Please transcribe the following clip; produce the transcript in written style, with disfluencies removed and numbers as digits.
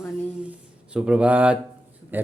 સુપ્રભાત.